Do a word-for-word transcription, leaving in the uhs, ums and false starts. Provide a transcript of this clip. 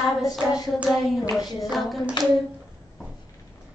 Have a special day and wishes all come true.